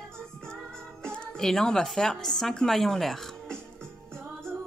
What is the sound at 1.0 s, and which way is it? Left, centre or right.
A woman's voice, centre.